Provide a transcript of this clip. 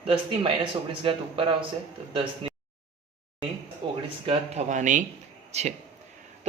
10ની -19 ઘાત ઉપર આવશે, તો 10ની 19 ઘાત થવાની છે.